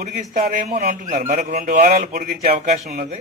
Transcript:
పొడిగిస్తారేమో అని అంటున్నారు. మరొక 2 వారాలు పొడిగించే అవకాశం ఉన్నది.